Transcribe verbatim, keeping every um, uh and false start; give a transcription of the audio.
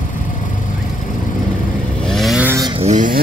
(no speech)